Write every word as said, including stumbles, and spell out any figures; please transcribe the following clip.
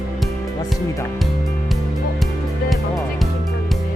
왔습니다. 어, 그때 맛집 김밥이네요.